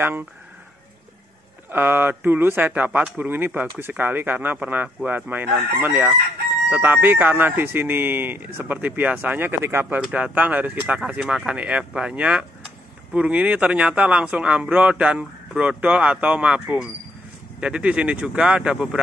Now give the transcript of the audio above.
Yang dulu saya dapat burung ini bagus sekali karena pernah buat mainan temen ya. Tetapi karena di sini seperti biasanya ketika baru datang harus kita kasih makan EF banyak, burung ini ternyata langsung ambrol dan brodol atau mabung. Jadi di sini juga ada beberapa.